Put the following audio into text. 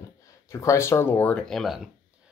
Through Christ our Lord. Amen.